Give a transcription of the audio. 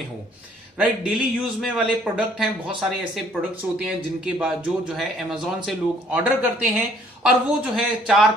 हो, right. Daily use में वाले प्रोडक्ट हैं, बहुत सारे ऐसे प्रोडक्ट्स होते हैं जिनके बाद जो है अमेज़न से लोग ऑर्डर करते हैं और वो जो है 4